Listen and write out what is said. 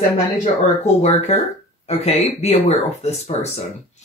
A manager or a co-worker, okay, be aware of this person.